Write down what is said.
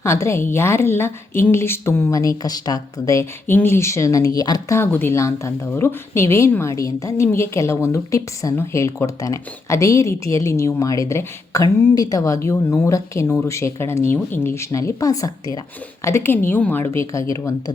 ಆದರೆ ಯಾರೆಲ್ಲ ಇಂಗ್ಲೀಷ್ ತುಂಬಾ ಕಷ್ಟ ಆಗ್ತದೆ, ಇಂಗ್ಲೀಷ್ ನನಗೆ ಅರ್ಥ ಆಗೋದಿಲ್ಲ ಅಂತಂದವರು ನೀವೇನು ಮಾಡಿ ಅಂತ ನಿಮಗೆ ಕೆಲವೊಂದು ಟಿಪ್ಸನ್ನು ಹೇಳ್ಕೊಡ್ತೇನೆ. ಅದೇ ರೀತಿಯಲ್ಲಿ ನೀವು ಮಾಡಿದರೆ ಖಂಡಿತವಾಗಿಯೂ 100ಕ್ಕೆ 100% ನೀವು ಇಂಗ್ಲೀಷ್ನಲ್ಲಿ ಪಾಸ್ ಆಗ್ತೀರಾ. ಅದಕ್ಕೆ ನೀವು ಮಾಡಬೇಕಾಗಿರುವಂಥದ್ದು.